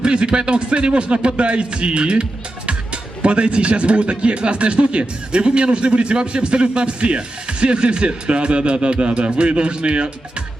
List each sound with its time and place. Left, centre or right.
0.0 s speech: right